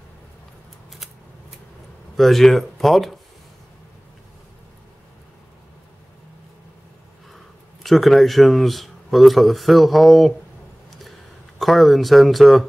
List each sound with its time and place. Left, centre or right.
2.1 s speech: centre
7.8 s speech: centre
10.9 s a sound: centre